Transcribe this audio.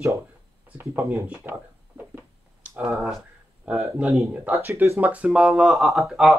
Cykli pamięci, tak? Na linię, tak? Czyli to jest maksymalna, a